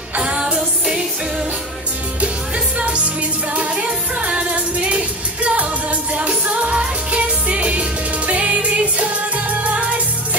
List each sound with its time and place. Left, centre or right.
0.2 s music: centre
3.5 s music: right